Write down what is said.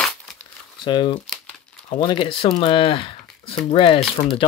So I want to get some rares from the